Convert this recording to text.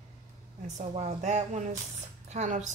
And so while that one is kind of